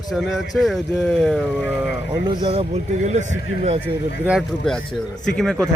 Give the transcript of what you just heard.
আছে যে অন্য জায়গা বলতে গেলে সিকিমে আছে, এটা বিরাট রূপে আছে ওরা। সিকিমে কোথায়?